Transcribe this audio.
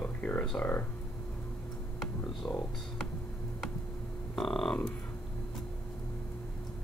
Here is our result.